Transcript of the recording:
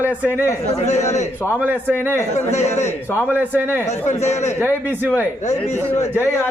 ఎస్ఐని, సోమల ఎస్ఐని, సోమల ఎస్ఐని. జై బీసీవై, జై.